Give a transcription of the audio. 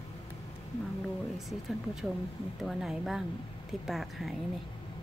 มองดูอีกสิท่านผู้ชมมีตัวไหนบ้างที่ปากไหนี่